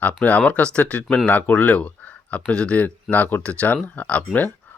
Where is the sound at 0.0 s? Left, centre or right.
Left.